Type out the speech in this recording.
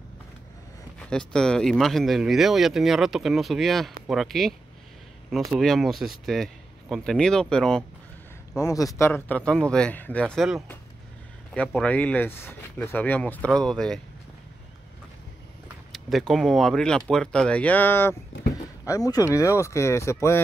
Esta imagen del video. Ya tenía rato que no subía por aquí, no subíamos este contenido, pero vamos a estar tratando de hacerlo. Ya por ahí les había mostrado de cómo abrir la puerta de allá. Hay muchos videos que se pueden.